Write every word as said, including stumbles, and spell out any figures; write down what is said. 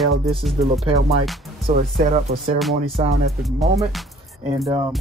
This is the lapel mic, so it's set up for ceremony sound at the moment. And um,